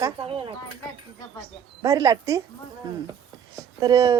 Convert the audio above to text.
का? भारी लागते. तर.